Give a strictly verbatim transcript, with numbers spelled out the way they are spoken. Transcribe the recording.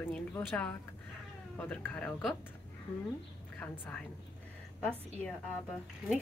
Antonín Dvořák oder Karel Gott. Hm, kann sein. Was ihr aber nicht